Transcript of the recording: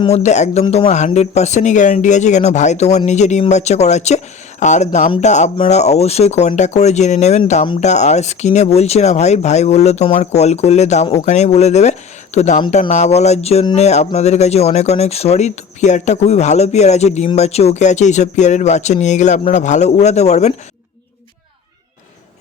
মধ্যে একদম তোমার 100%ই গ্যারান্টি আছে, কেন ভাই তোমার নিজে ডিম বাচ্চা করাচ্ছে। আর দামটা আপনারা অবশ্যই কন্ট্যাক্ট করে জেনে নেবেন। দামটা আর স্ক্রিনে বলছে না ভাই, ভাই বললো তোমার কল করলে দাম ওখানেই বলে দেবে। তো দামটা না বলার জন্যে আপনাদের কাছে অনেক অনেক সরি। তো পেয়ারটা খুবই ভালো পেয়ার আছে, ডিম বাচ্চা ওকে আছে। এইসব পেয়ারের বাচ্চা নিয়ে গেলে আপনারা ভালো উড়াতে পারবেন।